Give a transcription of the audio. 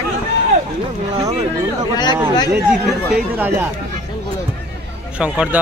শঙ্করদা।